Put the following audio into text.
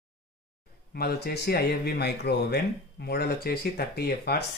మాది వచ్చేసి IFB micro oven, model వచ్చేసి 30FR.